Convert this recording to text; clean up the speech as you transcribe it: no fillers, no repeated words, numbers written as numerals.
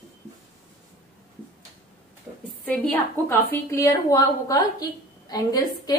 तो इससे भी आपको काफी क्लियर हुआ होगा कि एंगल्स के।